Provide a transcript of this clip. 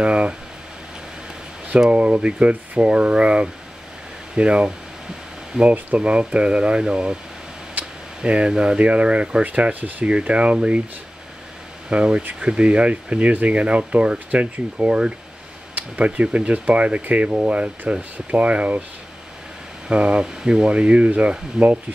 So it'll be good for, you know, most of them out there that I know of. And the other end, of course, attaches to your downleads, which could be, I've been using an outdoor extension cord, but you can just buy the cable at the supply house. You want to use a multi